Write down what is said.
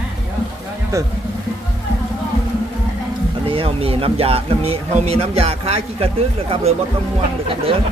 อันนี้เฮามีน้ำยา เฮามีน้ำยาฆ่าขี้กระตึกเลยครับเด้อ บ่ต้องห่วงเลยครับเด้อ